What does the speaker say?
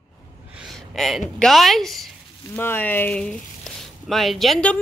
And guys, my agenda.